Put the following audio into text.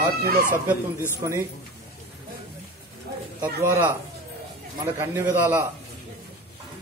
పార్టీలో సభ్యత్వం తీసుకొని తద్వారా మనకు అన్ని విధాల.